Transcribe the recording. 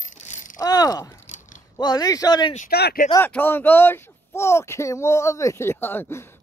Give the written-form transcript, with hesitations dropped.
Oh, well, at least I didn't stack it that time, guys. Fucking what a video.